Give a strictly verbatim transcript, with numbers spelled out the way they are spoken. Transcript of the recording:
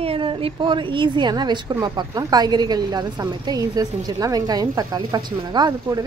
இப்போ ஒரு ஈஸியான வெஜ் குருமா பார்க்கலாம். காய்கறிகள் இல்லாத சமயத்தை ஈஸியாக செஞ்சிடலாம். வெங்காயம், தக்காளி, பச்சை மிளகாய், அது கூடவே.